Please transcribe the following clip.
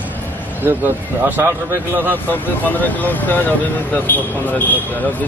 जो 60 रुपये किलो था तब भी 15 किलो प्याज, अभी भी 10-15 किलो प्याज।